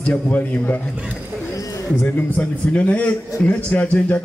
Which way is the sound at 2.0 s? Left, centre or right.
Left.